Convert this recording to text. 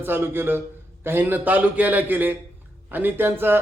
चालू केलं, काहींना तालुक्याला केले आणि त्यांचा.